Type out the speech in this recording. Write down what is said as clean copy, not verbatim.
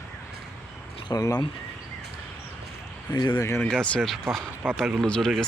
করলাম। এই যে দেখেন গাছের পাতাগুলো ঝরে গেছে।